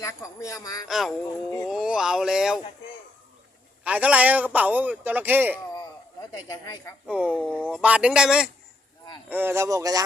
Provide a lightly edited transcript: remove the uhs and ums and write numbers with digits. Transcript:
รักของเมียมา อ้าวโอ้โหเอาแล้ว ขายเท่าไหร่กระเป๋าจระเข้ ก็แล้วแต่จะให้ครับ โอ้บาทหนึ่งได้ไหม ได้ เออถ้าบอกจะ